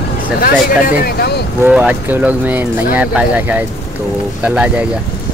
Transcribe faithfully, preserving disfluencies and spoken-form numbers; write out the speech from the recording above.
Subscribe कर दें। वो आज के व्लॉग में नहीं आ पाएगा शायद, तो कल आ जाएगा।